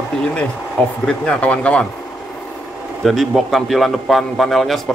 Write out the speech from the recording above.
Seperti ini off gridnya kawan-kawan. Jadi box tampilan depan panelnya seperti.